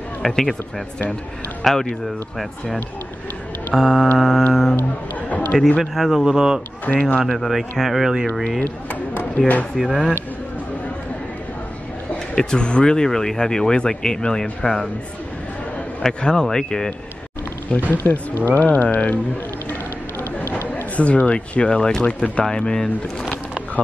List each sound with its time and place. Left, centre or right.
0.2 s a man's voice: centre
3.7 s a man's voice: centre
5.5 s a man's voice: centre
6.9 s speech: left
7.2 s a man's voice: centre
8.6 s speech: left
9.8 s a man's voice: centre
12.4 s speech: centre
16.0 s speech: centre
17.7 s speech: left
20.7 s speech: left
22.0 s speech: left
22.4 s speech: centre